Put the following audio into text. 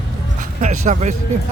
Esa pésima.